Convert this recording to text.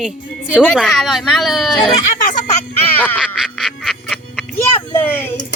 ชิมเลยค่ะอร่อยมากเลย อาปากสักปาก เยี่ยมเลย